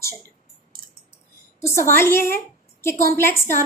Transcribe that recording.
तो सवाल ये है कि कॉम्प्लेक्स।